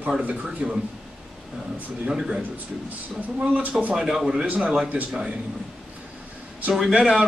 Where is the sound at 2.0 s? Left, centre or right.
Centre.